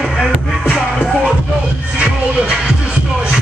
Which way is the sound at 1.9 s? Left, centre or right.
Centre.